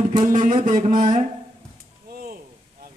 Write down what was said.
खेल रही है, देखना है।